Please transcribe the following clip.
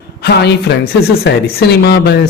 Hi friends, is Sari cinema.